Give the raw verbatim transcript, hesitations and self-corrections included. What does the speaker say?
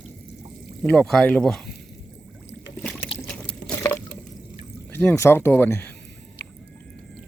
มีรอบขายหรือบ่ ยังสองตัวบัดนี้